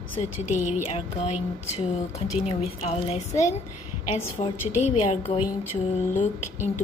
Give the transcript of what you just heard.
So today we are going to continue with our lesson. As for today, we are going to look into